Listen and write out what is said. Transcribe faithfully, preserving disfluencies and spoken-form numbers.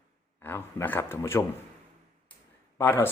เอานะครับท่านผู้ชม บ่าวเฒ่า